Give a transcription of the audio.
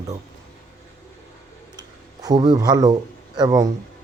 খুবই ভালো এবং।